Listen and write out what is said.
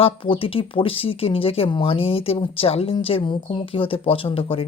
প্রতিটি পরিস্থিতিকে নিজেকে মানিয়ে নিতে এবং চ্যালেঞ্জের মুখোমুখি হতে পছন্দ করে।